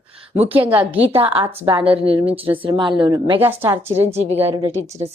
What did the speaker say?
ముఖ్యంగా Gita arts banner నిర్మించిన సినిమాల్లోనూ megastar Chiranjeevi గారు నటించిన.